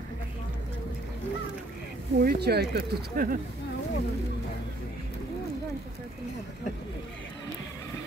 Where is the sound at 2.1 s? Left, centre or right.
Right.